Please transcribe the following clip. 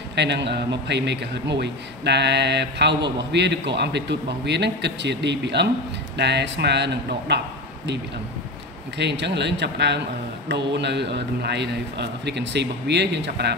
ហើយនិង20 MHz មួយដែល power របស់វាឬក៏ amplitude របស់វាហ្នឹងគិតជា dBm ដែលស្មើនឹងដក10 dBm។ OK អញ្ចឹងឥឡូវចាប់ផ្ដើមដូរនៅតម្លៃនៃ frequency របស់វាយើងចាប់ផ្ដើម។